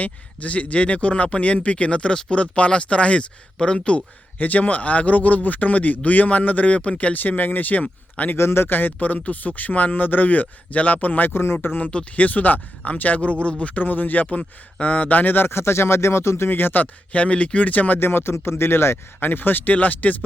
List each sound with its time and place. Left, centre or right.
0.0 s speech: left
4.4 s speech: left
8.4 s speech: left
11.3 s speech: left
16.5 s speech: left
18.0 s speech: left